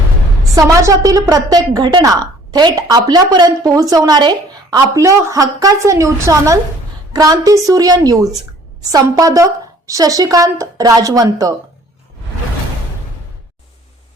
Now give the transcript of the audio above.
समाजातील प्रत्येक घटना थेट आपल्यापर्यंत पोहोचवणारे आपलं हक्काचं न्यूज चॅनल, क्रांती सूर्य न्यूज. संपादक शशिकांत राजवंत.